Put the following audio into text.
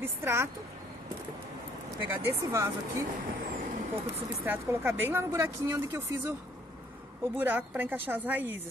Substrato. Vou pegar desse vaso aqui, um pouco de substrato, colocar bem lá no buraquinho onde que eu fiz o buraco para encaixar as raízes.